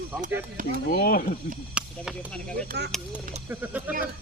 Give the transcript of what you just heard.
2-7 Bun.